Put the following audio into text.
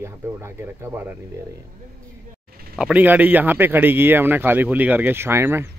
यहाँ पे उठा के रखा, भाड़ा नहीं दे रही है। अपनी गाड़ी यहाँ पे खड़ी की है हमने, खाली खुली करके छाए में।